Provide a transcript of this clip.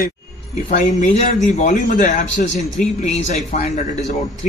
If I measure the volume of the abscess in three planes, I find that it is about 3.